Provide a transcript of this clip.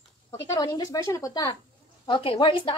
Okay, karon English version na pud ta. Okay, where is the